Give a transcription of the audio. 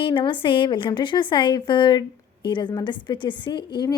నమస్తే, welcome to Shiva Sai food. ఈరోజు మన రెసిపీ వచ్చేసి ఈవినింగ్.